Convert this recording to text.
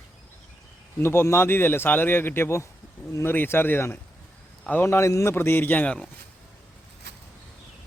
ഇന്നിപ്പോൾ 1-ാം തീയതി അല്ലേ, സാലറിയൊക്കെ കിട്ടിയപ്പോൾ ഇന്ന് റീചാർജ് ചെയ്താണ്. അതുകൊണ്ടാണ് ഇന്ന് പ്രതികരിക്കാൻ കാരണം.